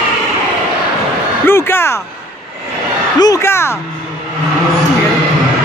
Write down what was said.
Luca! Luca!